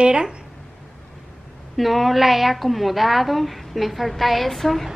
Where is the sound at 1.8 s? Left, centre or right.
Centre.